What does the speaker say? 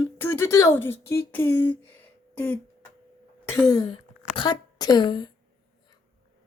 두두두 어디지? 드, 드, 드, 카트.